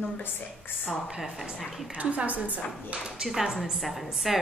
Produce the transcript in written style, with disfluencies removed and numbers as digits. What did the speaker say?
Number 6. Oh, perfect. Thank you, Kat. 2007. Yeah. 2007. So.